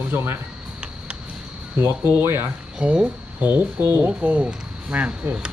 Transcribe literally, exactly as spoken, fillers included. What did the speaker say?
คุณผู้ชมฮะ หัวโกยเหรอ โห โหโก โหโกแม่น โอ้